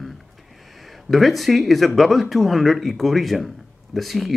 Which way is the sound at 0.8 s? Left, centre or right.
Centre.